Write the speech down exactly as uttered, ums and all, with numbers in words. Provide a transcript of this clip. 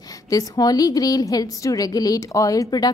This Holy Grail helps to regulate oil production.